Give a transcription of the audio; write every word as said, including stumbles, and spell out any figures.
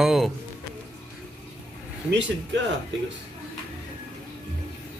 Oo. Sumisid ka. Tigas.